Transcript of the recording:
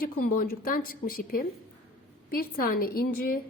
Kum boncuktan çıkmış ipim. Bir tane inci.